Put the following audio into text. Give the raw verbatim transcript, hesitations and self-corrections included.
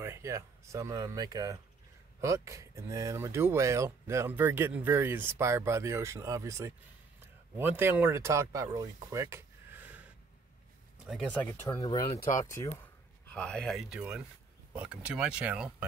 Yeah, so I'm gonna make a hook and then I'm gonna do a whale. Now I'm very getting very inspired by the ocean, obviously. One thing I wanted to talk about really quick. I guess I could turn it around and talk to you. Hi, how you doing? Welcome to my channel. My